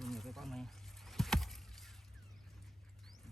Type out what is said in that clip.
นี่ไปก่อนไหม